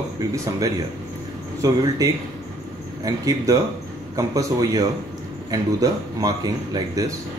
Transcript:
Will be somewhere here. So we will take and keep the compass over here and do the marking like this.